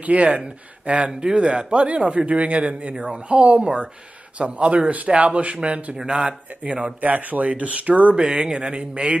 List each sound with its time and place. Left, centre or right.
0.0 s speech: right
0.3 s a man's voice: right
7.0 s speech: right
8.2 s a man's voice: centre